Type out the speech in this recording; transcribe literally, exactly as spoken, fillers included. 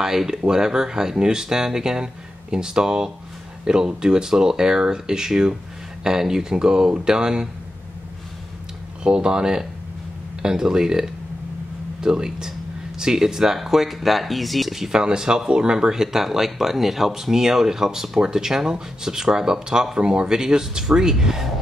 Hide whatever, hide newsstand again, install. It'll do its little error issue, and you can go done, hold on it, and delete it. Delete. See, it's that quick, that easy. If you found this helpful, remember, hit that like button. It helps me out. It helps support the channel. Subscribe up top for more videos. It's free.